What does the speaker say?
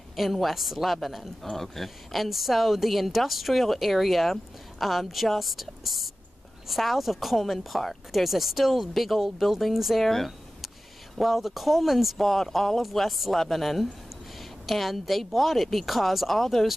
In West Lebanon. Oh, okay. And so the industrial area just south of Coleman Park, there's a still big old buildings there. Yeah. Well, the Colemans bought all of West Lebanon, and they bought it because all those